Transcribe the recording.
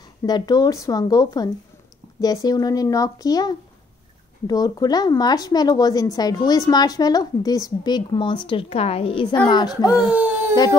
The door swung open. जैसे ही उन्होंने knock किया, door खुला। Marshmallow was inside. Who is Marshmallow? This big monster guy is a marshmallow. That